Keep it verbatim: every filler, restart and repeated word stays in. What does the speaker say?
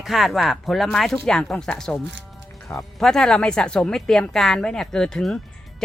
คาดว่าผลไม้ทุกอย่างต้องสะสม ครับ เพราะถ้าเราไม่สะสมไม่เตรียมการไว้เนี่ยเกิดถึง